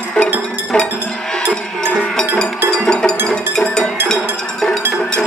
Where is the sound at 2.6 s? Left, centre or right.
Centre.